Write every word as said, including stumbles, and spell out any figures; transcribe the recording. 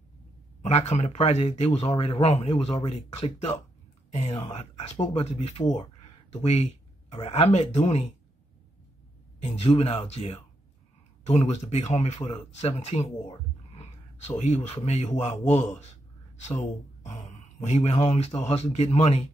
When I come in the project, they was already roaming. It was already clicked up. And uh, I, I spoke about this before. The way, all right, I met Dooney in juvenile jail. Dooney was the big homie for the seventeenth ward. So he was familiar who I was. So um, when he went home, he started hustling, getting money.